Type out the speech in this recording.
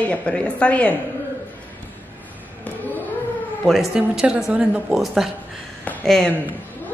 Ella, pero ya está bien. Por esto y muchas razones no puedo estar.